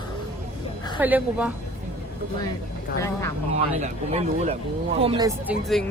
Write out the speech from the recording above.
ใครเรียกกูปะ ไม่กำลังถาม นอนเลยแหละกูไม่รู้แหละกูง่วง Homeless จริงๆ